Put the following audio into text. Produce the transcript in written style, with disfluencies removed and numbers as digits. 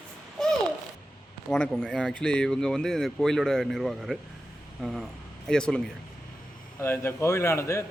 வணக்கங்க. ஆக்சுவலி இவங்க வந்து இந்த கோயிலோட நிர்வாகர். ஐயா சொல்லுங்க ஐயா. அதாவது இந்த கோவிலானது.